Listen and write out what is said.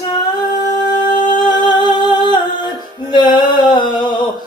Now.